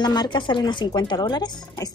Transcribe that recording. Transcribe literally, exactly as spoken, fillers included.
La marca salen a cincuenta dólares. Ahí está.